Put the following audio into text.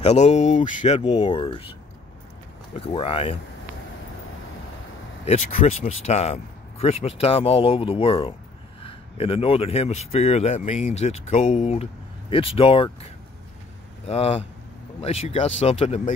Hello, Shedwars. Look at where I am. It's Christmas time. Christmas time all over the world. In the Northern Hemisphere, that means it's cold, it's dark. Unless you got something that